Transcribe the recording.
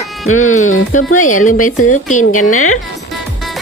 เพื่อนๆอย่าลืมไปซื้อกินกันนะ